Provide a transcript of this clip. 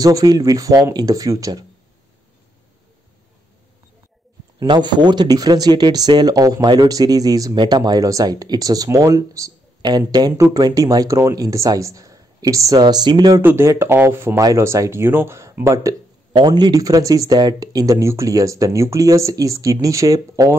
Basophil will form in the future. Now fourth differentiated cell of myeloid series is metamyelocyte. It's a small and 10 to 20 micron in the size. It's similar to that of myelocyte, you know, but only difference is that in the nucleus is kidney shape or